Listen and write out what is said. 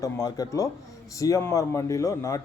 మార్కెట్లో సిఎంఆర్ మండీలో నాటి.